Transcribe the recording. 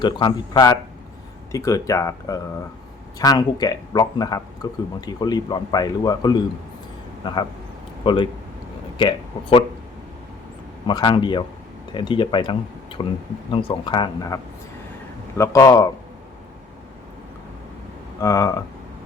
เกิดความผิดพลาด ที่เกิดจาก ช่างผู้แกะบล็อกนะครับ ก็คือบางทีเขารีบร้อนไปหรือว่าเขาลืม นะครับ ก็เลย แกะคด มาข้างเดียว แทนที่จะไปทั้งชนทั้งสองข้างนะครับ แล้วก็